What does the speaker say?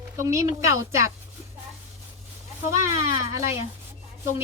ตรงนี้มันเก่าจัด เพราะว่าอะไรอ่ะ